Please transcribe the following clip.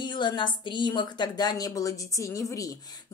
На стримах тогда не было детей, не ври.